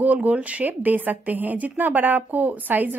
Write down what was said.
गोल गोल shape दे सकते हैं। जितना बड़ा आपको साइज।